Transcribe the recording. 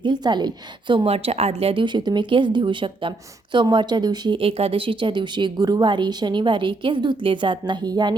चालेल. सोमवारच्या आदल्या दिवशी तुम्ही केस धुवू शकता. सोमवारच्या दिवशी, एकादशीच्या दिवशी, गुरुवारी, शनिवारी केस धुतले जात नाही. याने.